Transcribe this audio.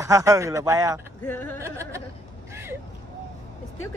Là bay không? Still.